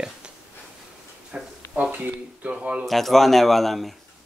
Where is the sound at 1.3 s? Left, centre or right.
Centre.